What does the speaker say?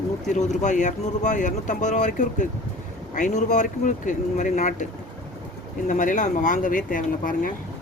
120 ரூபாய், 200 ரூபாய், 250 ரூபா வரைக்கும் இருக்குது, 500 ரூபா வரைக்கும் இருக்குது. இந்த மாதிரி நாட்டு இந்த மாதிரிலாம் நம்ம வாங்கவே தேவையில்லை. பாருங்கள்.